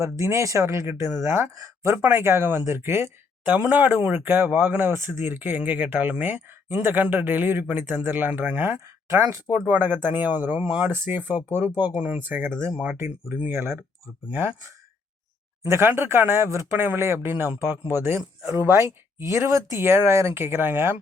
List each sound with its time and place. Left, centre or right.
0.0 s speech: right
2.0 s speech: right
3.5 s speech: right
9.6 s speech: right
10.9 s speech: right
11.7 s speech: left
12.1 s speech: right
12.5 s speech: centre
13.2 s speech: right
15.6 s speech: right